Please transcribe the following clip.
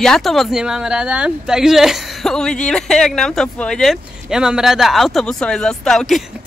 Ja to moc nemám rada, takže uvidíme, jak nám to pôjde. Ja mám rada autobusové zastávky.